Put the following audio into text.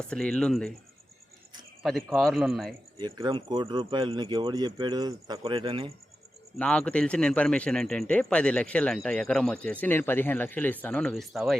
అసలు ఇల్లు ఉంది, 10 కార్లు ఉన్నాయి. ఎకరం కోటి రూపాయలు. నీకు ఎవడు చెప్పాడు తక్కువ రేట్ అని? నాకు తెలిసిన ఇన్ఫర్మేషన్ ఏంటంటే 10 లక్షలు అంట ఎకరం వచ్చేసి. నేను 15 లక్షలు ఇస్తాను, నువ్వు ఇస్తావా?